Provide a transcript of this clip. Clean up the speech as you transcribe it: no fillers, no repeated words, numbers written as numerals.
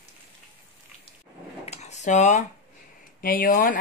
So, ngayon,